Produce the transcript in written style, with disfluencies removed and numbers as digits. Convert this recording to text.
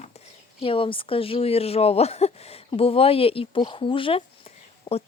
Я вам скажу, і ржава. Буває і похуже. От.